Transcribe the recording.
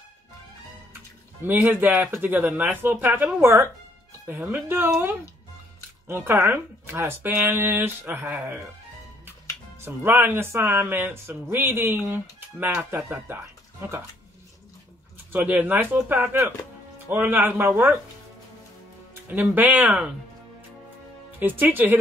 Me and his dad put together a nice little packet of work for him to do. Okay. I had Spanish. I had some writing assignments, some reading, math, da, da, da. Okay. So I did a nice little packet, organized my work, and then bam, his teacher hit